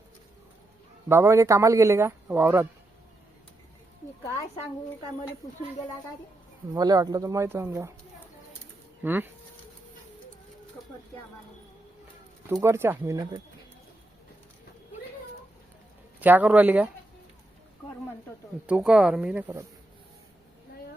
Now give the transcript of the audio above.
बाबा म्हणजे कामाला गेले का वावरात? मी काय सांगू? काय मला पुसून गेला का रे? मला वाटलं तर माहित समजा. हम्म? कपरचे आम्हाला. तू कर चहा, मी नाही करत. चहा करू राहिली का? कर म्हणतो तो. तू कर, मी नाही करत.